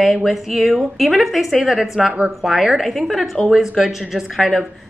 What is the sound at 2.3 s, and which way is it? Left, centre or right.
A woman's voice, centre.